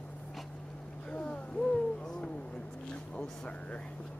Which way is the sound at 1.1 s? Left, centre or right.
Left.